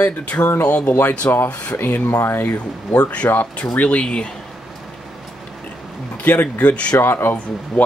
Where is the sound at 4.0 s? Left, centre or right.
Left.